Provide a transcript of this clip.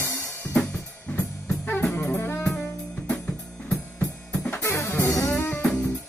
(no speech)